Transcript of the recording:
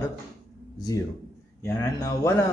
Zero. يعني عندنا ولا.